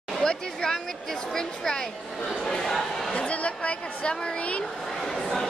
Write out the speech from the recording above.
What is wrong with this french fry? Does it look like a submarine?